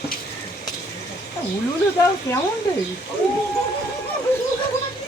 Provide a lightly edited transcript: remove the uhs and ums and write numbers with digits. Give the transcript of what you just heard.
উলু উলু দাও কেমন রে?